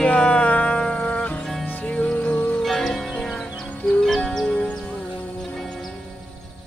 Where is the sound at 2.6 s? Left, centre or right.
Centre.